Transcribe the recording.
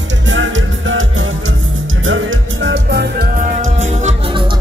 Que me avienta para atrás, que me avienta para atrás.